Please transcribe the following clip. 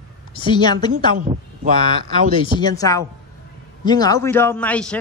Xi nhan tấn tông và Audi xi nhan sau. Nhưng ở video hôm nay sẽ